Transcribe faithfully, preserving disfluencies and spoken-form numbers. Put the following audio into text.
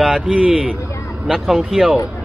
ที่ นักท่องเที่ยว